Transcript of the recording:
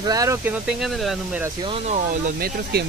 Raro que no tengan la numeración o los metros que